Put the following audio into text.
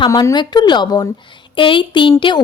সামান্য একটু লবণ। এই তিনটে।